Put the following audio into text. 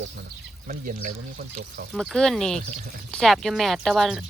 มันเย็นเลย บ่มีคนจกข้าว เมื่อคืนนี่แซ่บอยู่แม่ แต่ว่า